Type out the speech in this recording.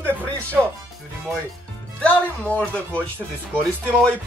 Prišao, ljudi moji, da li možda hoćete da iskoristim ovaj